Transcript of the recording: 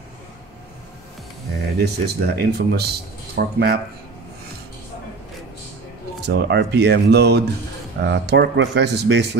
And this is the infamous torque map. So RPM load, torque request is basically